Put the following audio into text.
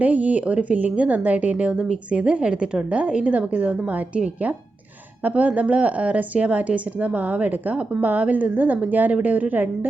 ഈ ഒരു ഫില്ലിങ് നന്നായിട്ട് തന്നെ ഒന്ന് മിക്സ് ചെയ്ത് എടുത്തിട്ടുണ്ട്. ഇനി നമുക്കിതൊന്ന് മാറ്റി വയ്ക്കാം. അപ്പോൾ നമ്മൾ റെസ്റ്റ് ചെയ്യാൻ മാറ്റി വെച്ചിരുന്ന മാവ് എടുക്കാം. അപ്പം മാവിൽ നിന്ന് ഞാനിവിടെ ഒരു 2